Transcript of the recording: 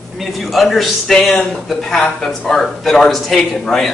I mean, if you understand the path that art has taken, right?